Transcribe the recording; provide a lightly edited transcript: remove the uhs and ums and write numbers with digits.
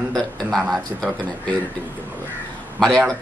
എന്നാണ് ആ ചിത്രത്തിന് പേരിട്ടിരിക്കുന്നത്. മലയാളത്തിൽ.